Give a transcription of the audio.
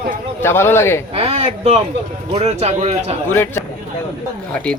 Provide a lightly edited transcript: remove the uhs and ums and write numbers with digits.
চা ভালো লাগে? হ্যাঁ, একদম গুড়ের চা, গুড়ের চা। গুড়ের চা। খাঁটি।